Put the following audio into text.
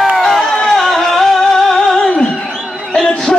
And a